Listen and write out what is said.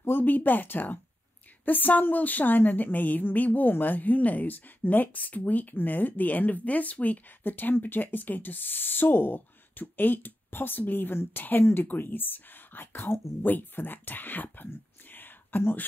will be better. The sun will shine and it may even be warmer, who knows? Next week, no, the end of this week, the temperature is going to soar to 8, possibly even 10 degrees. I can't wait for that to happen. I'm not